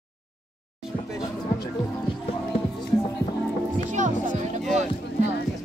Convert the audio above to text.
Is this your song? Yeah.